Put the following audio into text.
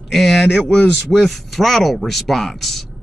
And it was with throttle response.